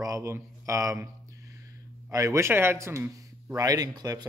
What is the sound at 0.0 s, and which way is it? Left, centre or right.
Speech, right.